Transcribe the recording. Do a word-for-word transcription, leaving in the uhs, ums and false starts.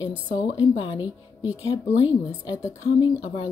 in soul and body be kept blameless at the coming of our